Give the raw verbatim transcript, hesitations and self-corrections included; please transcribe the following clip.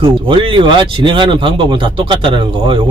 그 원리와 진행하는 방법은 다 똑같다는 거. 요거.